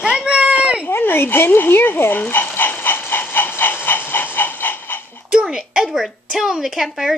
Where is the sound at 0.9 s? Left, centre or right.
Left.